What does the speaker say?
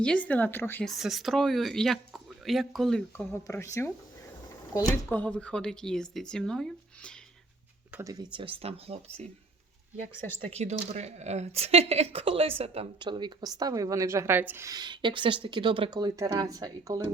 Їздила трохи з сестрою, як коли в кого просю, коли в кого виходить їздить зі мною. Подивіться, ось там хлопці. Як все ж таки добре, це колеса там чоловік поставив, вони вже грають. Як все ж таки добре, коли тераса і коли.